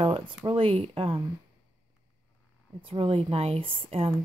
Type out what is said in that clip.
So it's really nice. And